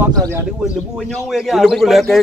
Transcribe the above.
Ka ya de wën le bu we nyɔŋ wek ya. Le buk lɛ̈k ke.